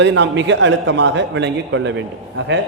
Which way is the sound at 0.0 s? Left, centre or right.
Right.